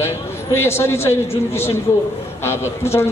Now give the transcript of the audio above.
र यसरी चाहिँ जुन किसिमको अब प्रचण्ड।